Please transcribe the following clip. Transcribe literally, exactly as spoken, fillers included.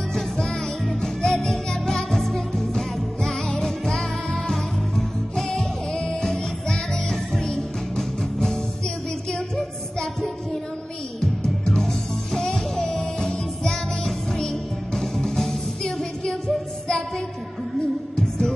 To find that thing that brought us is as light and fine. Hey, hey, set me free. Stupid Cupid, stop picking on me. Hey, hey, set me free. Stupid Cupid, stop picking on me.